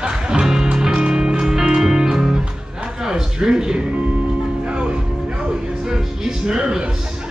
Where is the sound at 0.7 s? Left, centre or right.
Centre.